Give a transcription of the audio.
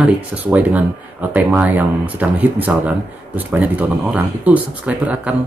Sesuai dengan tema yang sedang hit misalkan, terus banyak ditonton orang, itu subscriber akan